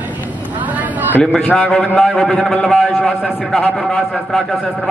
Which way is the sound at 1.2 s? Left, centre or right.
Left.